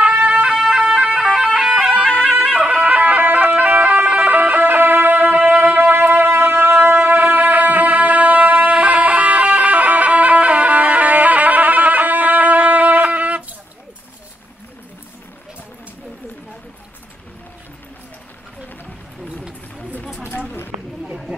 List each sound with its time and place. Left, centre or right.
0.0 s music: right
1.7 s music: right
2.9 s music: right